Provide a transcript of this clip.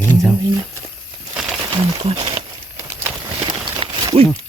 เห็นอยู่ เห็นอยู่ เอาก่อน อุ้ย